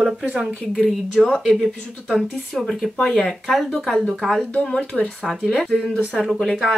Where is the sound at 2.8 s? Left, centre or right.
Centre.